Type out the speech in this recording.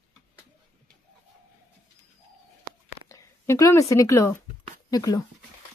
निकलो मुझसे, निकलो निकलो।